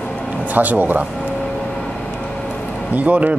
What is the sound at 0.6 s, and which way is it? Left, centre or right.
Speech, right.